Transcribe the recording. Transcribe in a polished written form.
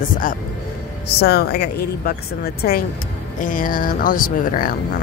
This up. So I got 80 bucks in the tank, and I'll just move it around. I